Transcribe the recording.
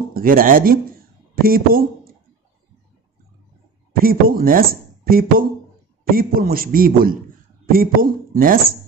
غير عادي. People، people ناس، people، people مش people، people ناس.